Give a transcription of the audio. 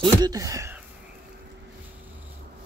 Included.